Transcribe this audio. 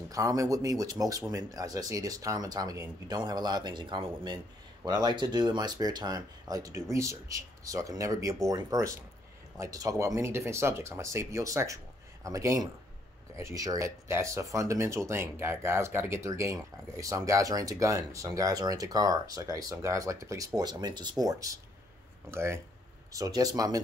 In common with me, which most women, as I say this time and time again, you don't have a lot of things in common with men. What I like to do in my spare time, I like to do research, so I can never be a boring person. I like to talk about many different subjects. I'm a sapiosexual. I'm a gamer. Okay, as you sure, that's a fundamental thing. Guys got to get their game. Okay, some guys are into guns. Some guys are into cars. Okay, some guys like to play sports. I'm into sports. Okay, so just my mental